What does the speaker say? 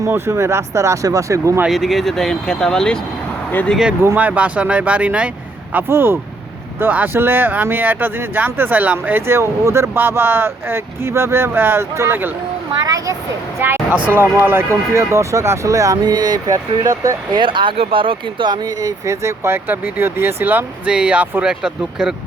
মৌসুমে রাস্তার আশেপাশে ঘুমায়। এদিকে এই যে দেখেন খেতা বালিশ, এদিকে ঘুমায়, বাসা নাই বাড়ি নাই। আপু, তো আসলে আমি একটা জিনিস জানতে চাইলাম, এই যে ওদের বাবা কিভাবে চলে গেল? মারা গেছে। আসসালামু আলাইকুম প্রিয় দর্শক, আসলে আমি এই ফ্যাক্টরিটাতে এর আগেবারও কিন্তু আমি এই ফেজে কয়েকটা ভিডিও দিয়েছিলাম যে এই আপুর একটা দুঃখের।